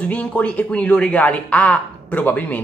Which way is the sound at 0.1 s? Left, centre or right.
Left.